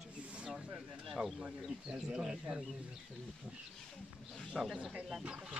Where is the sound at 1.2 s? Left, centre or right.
Right.